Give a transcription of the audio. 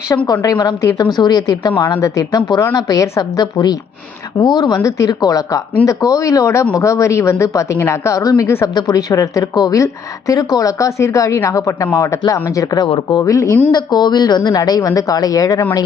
கொன்றை மரம், தீர்த்தம் சூரிய தீர்த்தம், ஆனந்த தீர்த்தம். புராண பெயர் சப்தபுரி. ஊர் வந்து திருக்கோலக்கா. இந்த கோவிலோட முகவரி வந்து பார்த்தீங்கன்னாக்கா அருள்மிகு சப்தபுரீஸ்வரர் திருக்கோவில், திருக்கோலக்கா, சீர்காழி, நாகப்பட்டினம் மாவட்டத்தில் அமைஞ்சிருக்கிற ஒரு கோவில். இந்த கோவில் வந்து நடை வந்து காலை 7:30 மணி.